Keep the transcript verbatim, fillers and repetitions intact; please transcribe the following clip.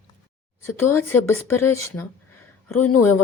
Ситуація, безперечно, руйнує.